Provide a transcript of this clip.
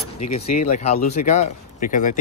You can see like how loose it got because I think